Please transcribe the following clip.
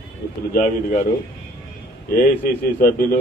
మిత్రులు జావీద్ గారు, ఏఐసిసి సభ్యులు.